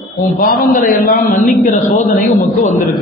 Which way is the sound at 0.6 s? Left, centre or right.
Left.